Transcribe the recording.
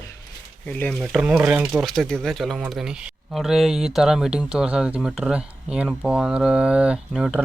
ಇಲ್ಲಿ ಮೀಟ್ರ್ ನೋಡ್ರಿ ಹೆಂಗೆ ತೋರಿಸ್ತೈತಿ ಇದು. ಚಲೋ ಮಾಡ್ತೀನಿ ನೋಡ್ರಿ. ಈ ಥರ ಮೀಟಿಂಗ್ ತೋರ್ಸತೈತಿ ಮೀಟ್ರ್. ಏನಪ್ಪ ಅಂದ್ರೆ ನ್ಯೂಟ್ರಲ್.